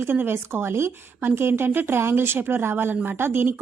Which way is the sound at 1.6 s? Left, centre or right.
Right.